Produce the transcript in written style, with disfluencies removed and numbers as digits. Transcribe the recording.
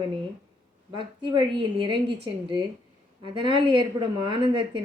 பக்தி வழியில் இறங்கி சென்று அதனால் ஏற்படும் ஆனந்தத்தின்.